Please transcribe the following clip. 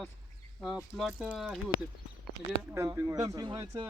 Plot हे होते, म्हणजे Dumping व्हायला डम्पिंग व्हायचं.